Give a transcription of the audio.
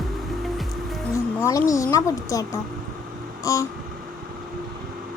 മോള് മീനെ പിടിക്കാട്ടോ.